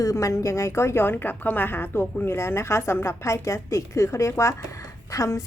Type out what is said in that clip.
คือมันยังไงก็ย้อนกลับเข้ามาหาตัวคุณอยู่แล้วนะคะสำหรับไพ่ Justice คือเขาเรียกว่า ทำ